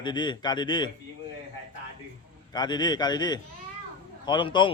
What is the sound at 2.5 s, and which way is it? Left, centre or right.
Speech, centre.